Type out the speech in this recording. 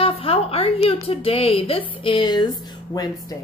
How are you today? This is Wednesday.